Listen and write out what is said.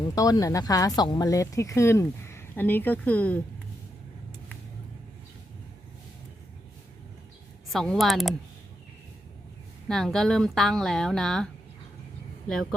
ต้นนะคะสองเมล็ดที่ขึ้น อันนี้ก็คือ2 วัน นางก็เริ่มตั้งแล้วนะ แล้วก็